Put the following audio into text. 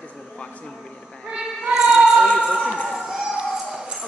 Isn't in a box anymore, but he had a bag. I was like, oh, you opened it.